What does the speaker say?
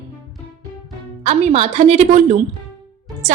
আমি মাথা নেড়ে বললুম,